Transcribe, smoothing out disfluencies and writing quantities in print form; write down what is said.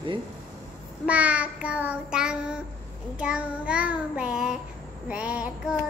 Ba câu tăng chân găng bè bè cô.